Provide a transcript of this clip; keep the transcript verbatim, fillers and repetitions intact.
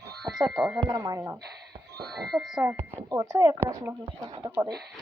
Оце теж нормально. Оце. Оце якраз можна зараз доходити.